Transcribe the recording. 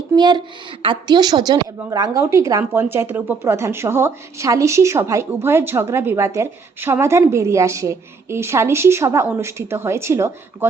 মিয়ার আত্মীয় স্বজন এবং রাঙ্গাউটি গ্রাম পঞ্চায়েতের উপপ্রধান সহ সালিশি সভায় উভয়ের ঝগড়া বিবাদের সমাধান বেরিয়ে আসে। এই সালিশি সভা অনুষ্ঠিত হয়েছিল।